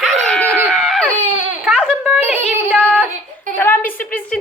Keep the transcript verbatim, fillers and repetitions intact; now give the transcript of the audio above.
Kaldım böyle, imdat. Tamam, bir sürpriz için.